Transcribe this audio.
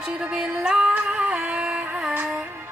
You to be light.